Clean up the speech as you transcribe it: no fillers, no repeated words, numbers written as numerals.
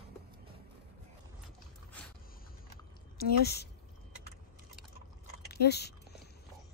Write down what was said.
よし。よし。